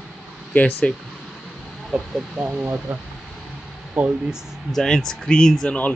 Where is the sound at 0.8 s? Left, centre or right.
Left.